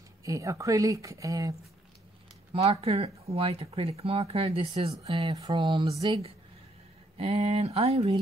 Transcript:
Acrylic marker, white acrylic marker. This is from Zig, and I really